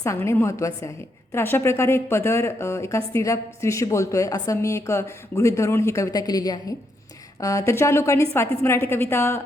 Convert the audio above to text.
सांगणे महत्त्वाचे आहे. तर अशा प्रकारे एक पदर एका स्त्रीशी बोलतो आहे असं मी एक गृहीत धरून ही कविता केलेली आहे. तर ज्या लोकांनी स्वातीच मराठी कविता.